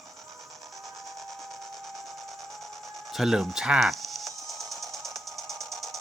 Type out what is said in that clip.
เฉลิมชาติ